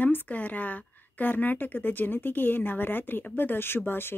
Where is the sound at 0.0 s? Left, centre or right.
Left.